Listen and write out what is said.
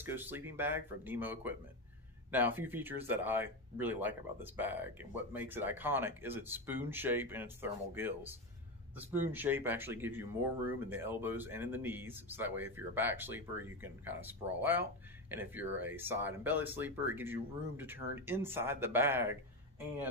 Sleeping Bag from Nemo Equipment. Now, a few features that I really like about this bag and what makes it iconic is its spoon shape and its thermal gills. The spoon shape actually gives you more room in the elbows and in the knees, so that way if you're a back sleeper, you can kind of sprawl out, and if you're a side and belly sleeper, it gives you room to turn inside the bag and